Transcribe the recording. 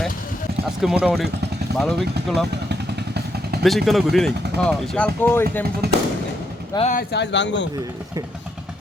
আজকে মোটামুটি ভালো বিক্রি করলাম। বেশি কোনো ঘুরি নেই। হ্যাঁ, কালকে এই টাইম পর্যন্ত। সাইজ ভাঙবো।